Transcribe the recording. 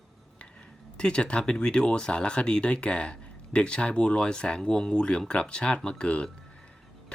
ที่จะทำเป็นวิดีโอสารคดีได้แก่ เด็กชายบัวลอยแสงวงงูเหลือมกลับชาติมาเกิด